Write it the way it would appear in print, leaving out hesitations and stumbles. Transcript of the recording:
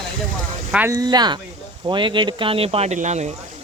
അല്ല, പോയ എടുക്കാനേ പാടില്ലാന്ന്.